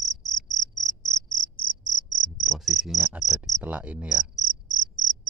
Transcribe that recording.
Ini posisinya ada di telak ini ya.